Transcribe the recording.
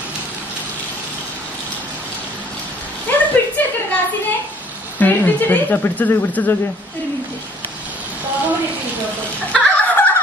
പിടിച്ചത്. ഒരു മിനിറ്റ്.